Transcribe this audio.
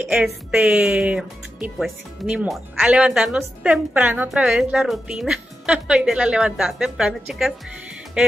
Y pues sí, ni modo. A levantarnos temprano otra vez la rutina. Hoy de la levantada temprano, chicas.